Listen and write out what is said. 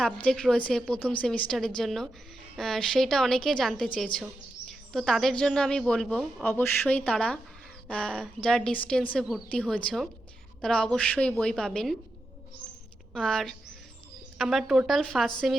Subject রয়েছে প্রথম সেমিস্টারের জন্য, সেইটা অনেকে জানতে চেয়েছো। তো তাদের জন্য আমি বলবো, অবশ্যই তারা যারা ডিস্টেন্সে ভর্তি হয়েছ তারা অবশ্যই বই পাবেন। আর আমরা টোটাল ফার্স্ট।